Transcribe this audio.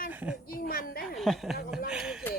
ปลูกยิ่งมันได้หั่นเรากำลังมีแข